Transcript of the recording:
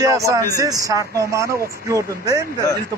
Deyapsan, siz shartnomani o'qib ko'rdimda endi.